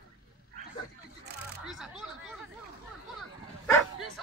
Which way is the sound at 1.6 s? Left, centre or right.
Centre.